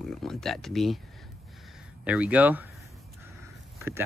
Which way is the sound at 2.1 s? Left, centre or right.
Centre.